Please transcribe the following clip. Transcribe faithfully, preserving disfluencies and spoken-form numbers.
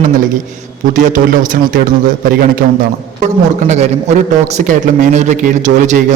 നൽകി പുതിയ തൊഴിലവസരങ്ങൾ തേടുന്നത് പരിഗണിക്കാവുന്നതാണ്. എപ്പോഴും ഓർക്കേണ്ട കാര്യം, ഒരു ടോക്സിക് ആയിട്ടുള്ള മാനേജറുടെ കീഴിൽ ജോലി ചെയ്യുക.